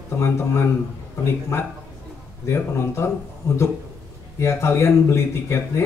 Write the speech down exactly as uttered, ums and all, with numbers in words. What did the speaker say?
Teman-teman penikmat, gitu ya, penonton, untuk ya kalian beli tiketnya.